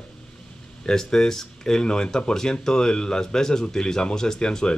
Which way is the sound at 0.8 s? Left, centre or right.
Centre.